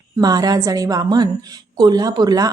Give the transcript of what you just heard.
महाराज आणि वामन कोल्हापूरला.